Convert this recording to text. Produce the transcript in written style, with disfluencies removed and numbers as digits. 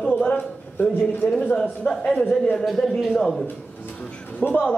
Olarak önceliklerimiz arasında en özel yerlerden birini alıyor. Bu bağlamda